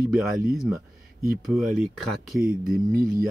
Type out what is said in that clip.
Libéralisme, il peut aller craquer des milliards.